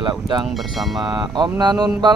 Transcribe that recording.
Udang bersama Om Nanun.